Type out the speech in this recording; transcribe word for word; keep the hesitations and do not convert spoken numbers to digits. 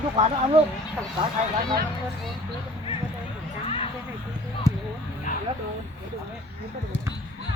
ลูกขวานะเอาลูกสายใครสายใคร เงินโอนกูก็มีเงินโอนเหมือนกันไม่ให้กูกูก็ไม่โอนเดี๋ยวโดนเดี๋ยวโดนเดี๋ยวก็โดน